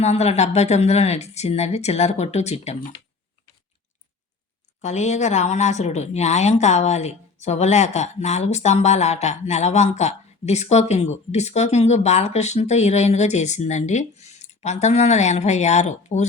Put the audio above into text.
1979లో నటించిందండి చిల్లర కొట్టు చిట్టమ్మ. కలియుగ రావణాసురుడు, న్యాయం కావాలి, శుభలేఖ, నాలుగు స్తంభాల ఆట, నెలవంక, disco king. Disco king బాలకృష్ణతో హీరోయిన్గా చేసిందండి. 1986 పూజ.